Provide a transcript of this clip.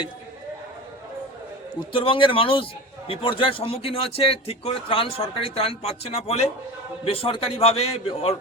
উত্তরবঙ্গের মানুষ বিপর্যয়ের সম্মুখীন হচ্ছে, ঠিক করে ত্রাণ, সরকারি ত্রাণ পাচ্ছে না, ফলে বেসরকারিভাবে।